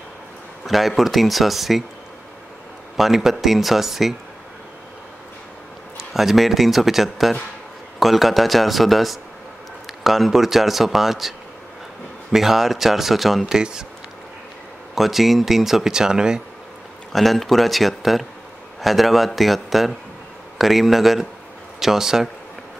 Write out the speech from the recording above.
Raipur 380, Panipat 380, Ajmer 375, Kolkata 410, Kanpur 405, Bihar 434, Cochin 395, Anantapur 76, Hyderabad 73, Karimnagar 64।